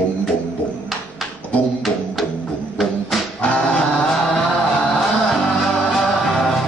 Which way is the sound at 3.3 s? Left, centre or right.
Left.